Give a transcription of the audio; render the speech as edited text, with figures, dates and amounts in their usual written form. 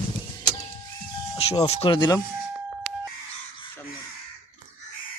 Of করে দিলাম।